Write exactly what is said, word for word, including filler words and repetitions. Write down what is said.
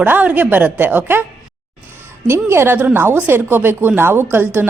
ಕೂಡ ಅವ್ರಿಗೆ ಬರುತ್ತೆ. ಓಕೆ, ನಿಮ್ಗೆ ಯಾರಾದರೂ ನಾವು ಸೇರ್ಕೋಬೇಕು, ನಾವು ಕಲಿತು.